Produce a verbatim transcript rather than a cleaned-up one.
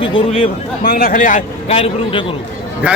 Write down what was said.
গরু নিয়ে মাংনা খালি আ- গায়ের উপরে উঠে গরু। গায়ে।